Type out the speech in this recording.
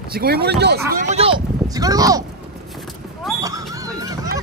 Siguhin mo rin, Jo! Siguhin mo, Jo! Siguhin mo!